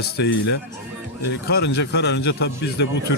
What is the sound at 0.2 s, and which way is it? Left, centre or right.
A man's voice, left.